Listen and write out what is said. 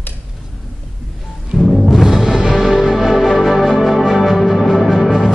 (no speech)